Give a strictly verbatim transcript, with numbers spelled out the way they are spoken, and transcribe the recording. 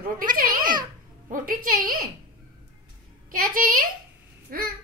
रोटी चाहिए, रोटी चाहिए, क्या चाहिए? हम्म।